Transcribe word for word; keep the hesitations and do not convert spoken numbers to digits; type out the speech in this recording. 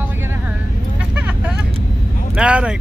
Probably gonna hurt. Nah, it ain't.